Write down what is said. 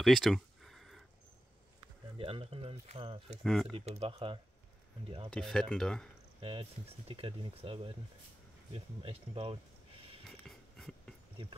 Richtung. Ja, die anderen nur ein paar. Vielleicht sind so die Bewacher und die Arbeiter. Die Fetten da. Ja, die sind ein bisschen dicker, die nichts arbeiten. Wir vom echten Bau. Die